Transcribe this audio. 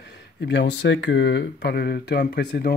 Eh bien, on sait que par le théorème précédent,